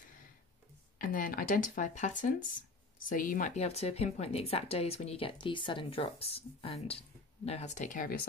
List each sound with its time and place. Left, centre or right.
0.9 s a woman's voice: left